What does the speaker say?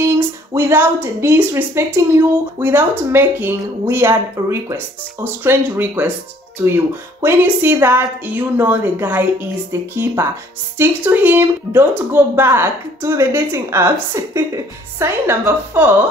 Things without disrespecting you, without making weird requests or strange requests to you. When you see that, you know the guy is the keeper. Stick to him. Don't go back to the dating apps. Sign number 4.